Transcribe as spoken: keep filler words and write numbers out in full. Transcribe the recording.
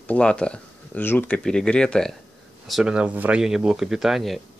Плата жутко перегретая, особенно в районе блока питания.